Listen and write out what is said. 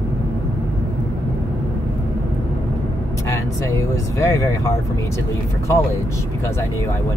And so it was very, very hard for me to leave for college because I knew I wouldn't.